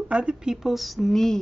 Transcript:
other people's needs.